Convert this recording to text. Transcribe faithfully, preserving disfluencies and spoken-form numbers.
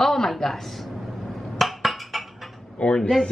Oh my gosh. Orange.